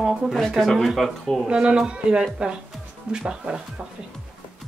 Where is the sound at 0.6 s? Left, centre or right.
Centre.